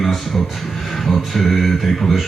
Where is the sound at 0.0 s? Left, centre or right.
Centre.